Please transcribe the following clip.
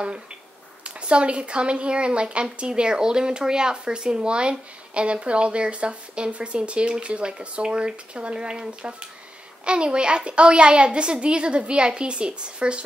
Somebody could come in here and like empty their old inventory out for scene 1 and then put all their stuff in for scene 2, which is like a sword to kill Ender Dragon and stuff. Anyway, I think, oh yeah, these are the VIP seats. First.